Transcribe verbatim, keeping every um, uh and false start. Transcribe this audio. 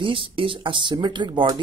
This is a symmetric body.